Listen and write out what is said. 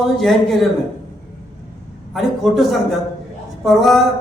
अजून जाहीर केलेलं नाही आणि खोटं सांगतात. परवा.